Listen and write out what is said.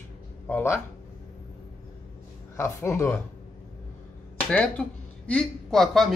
Ó lá. Afundou. Certo? E com a Aquamira.